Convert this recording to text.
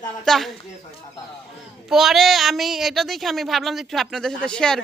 তা পরে আমি এটা দেখে আমি ভাবলাম যে একটু আপনাদের সাথে শেয়ার।